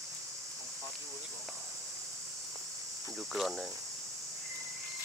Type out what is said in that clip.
យូរគ្រាន់ដែរ។